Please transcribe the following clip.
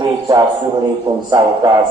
सुरळीतून सावकाश.